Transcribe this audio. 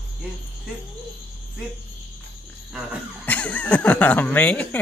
അമ്മേ.